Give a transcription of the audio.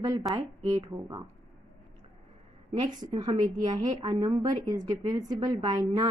Bye 8 होगा। Next हमें दिया है a number is divisible by 9।